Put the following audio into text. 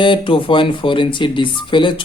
2.4 inch display.